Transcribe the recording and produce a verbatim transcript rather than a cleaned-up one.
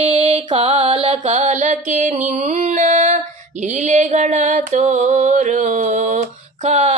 ಕಾಲ ಕಾಲಕ್ಕೆ ನಿನ್ನ ಲೀಲೆಗಳ ತೋರೋ. ಕಾ.